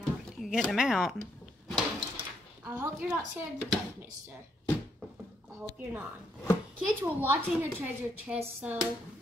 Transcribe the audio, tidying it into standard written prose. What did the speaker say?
You're getting them out. I hope you're not scared of the dark, mister. I hope you're not. Kids were watching the treasure chest, so.